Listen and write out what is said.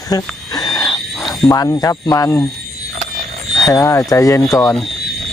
มันครับมัน ใจเย็นก่อน